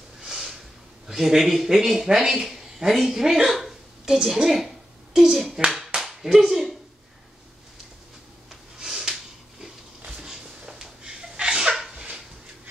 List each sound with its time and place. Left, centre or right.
0.2 s a sound: centre
1.0 s speech: centre
3.4 s hiccup: centre
5.9 s clapping: centre
8.5 s snort: centre
10.0 s sneeze: centre
11.7 s a sound: centre